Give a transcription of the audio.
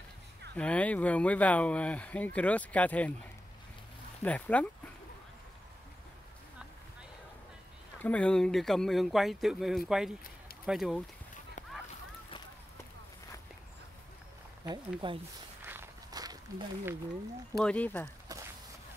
Đấy, vừa mới vào cái Grossgarten. Đẹp lắm. Cho mẹ Hường được cầm, mẹ Hường quay, tự mẹ Hường quay đi. Quay cho bố. Đấy, em quay đi. Em đang ngồi ghế nhá. Ngồi đi vào.